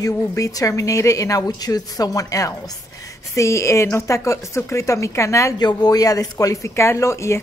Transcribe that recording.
You will be terminated and I will choose someone else. Si no está suscrito a mi canal, yo voy a descualificarlo y